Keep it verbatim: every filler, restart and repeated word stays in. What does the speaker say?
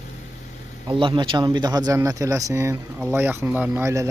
Allah məkanını bir daha cənnət eləsin. Allah yaxınlarına, ailələrinə.